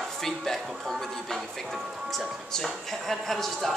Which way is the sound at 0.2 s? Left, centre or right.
Centre.